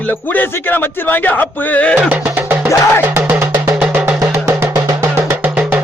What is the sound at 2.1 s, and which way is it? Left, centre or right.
Speech, right.